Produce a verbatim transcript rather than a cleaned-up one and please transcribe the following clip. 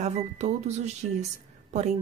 Todos os dias, porém.